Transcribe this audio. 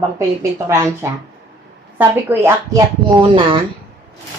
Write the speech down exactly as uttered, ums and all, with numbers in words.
Habang pinipinturahan siya. Sabi ko, iakyat muna.